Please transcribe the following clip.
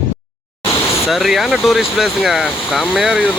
சரியான டூரிஸ்ட் பிளேஸுங்க, செம்மையாக இருக்குது.